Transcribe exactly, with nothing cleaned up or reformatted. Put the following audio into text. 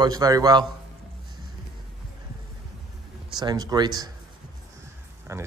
Drives very well. Sounds great. And